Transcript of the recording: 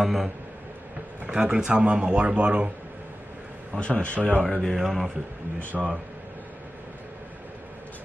Got Gintama, my water bottle. I was trying to show y'all earlier. I don't know if you saw.